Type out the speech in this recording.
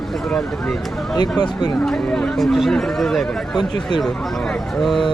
1.5 पर्यंत. 25 लिटर दूध आहे पण. 25 लिटर.